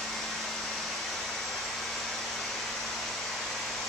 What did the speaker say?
(no speech)